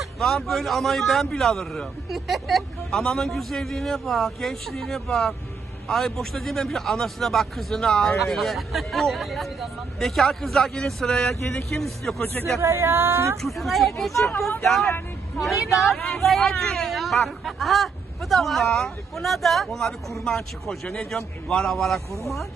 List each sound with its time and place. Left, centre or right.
0.0 s a man's voice: centre
2.0 s a man's voice: centre
12.2 s speech: left
12.5 s a woman's voice: right
13.4 s a man's voice: centre